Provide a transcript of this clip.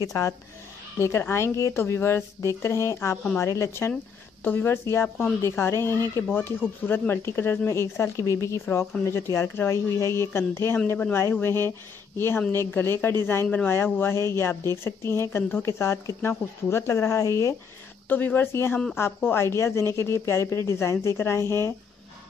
के साथ लेकर आएंगे। तो व्यूअर्स देखते रहें आप हमारे लक्षण। तो व्यूअर्स ये आपको हम दिखा रहे हैं कि बहुत ही खूबसूरत मल्टी कलर्स में 1 साल की बेबी की फ़्रॉक हमने जो तैयार करवाई हुई है। ये कंधे हमने बनवाए हुए हैं, ये हमने गले का डिज़ाइन बनवाया हुआ है। ये आप देख सकती हैं कंधों के साथ कितना खूबसूरत लग रहा है ये। तो व्यूअर्स ये हम आपको आइडियाज़ देने के लिए प्यारे प्यारे डिज़ाइन लेकर आए हैं।